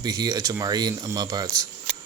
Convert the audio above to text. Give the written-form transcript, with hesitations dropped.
ബിഹി അജ്മഈൻ. അമ്മാ ബഅദ്.